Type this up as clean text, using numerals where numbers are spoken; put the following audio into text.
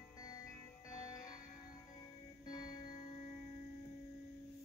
(no speech)